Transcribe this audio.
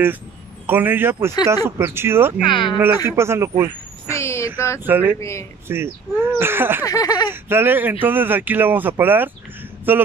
Con ella pues está súper chido y me la estoy pasando cool. Sí, todo súper bien. Sí. Sale, entonces aquí la vamos a parar. Solo